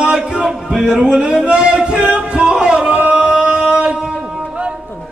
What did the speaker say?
Rebbi rewlen-ak iqurray.